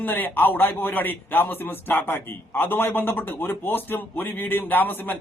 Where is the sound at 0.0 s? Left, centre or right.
Left.